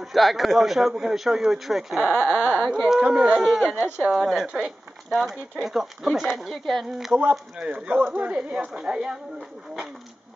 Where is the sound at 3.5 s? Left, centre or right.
Centre.